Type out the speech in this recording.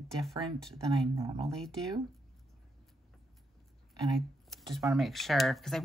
Different than I normally do. And I just want to make sure, because I